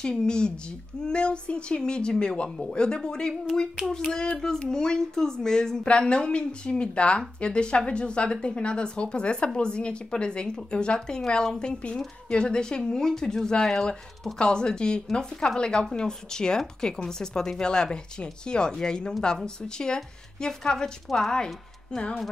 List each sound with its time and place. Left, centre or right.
0.0 s a woman's voice: centre
21.9 s a child's voice: left